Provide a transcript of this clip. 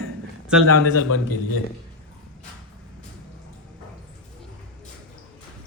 चल जाऊन दे, चल बंद केली ये.